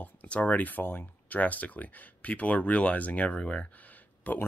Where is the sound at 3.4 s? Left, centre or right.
Centre.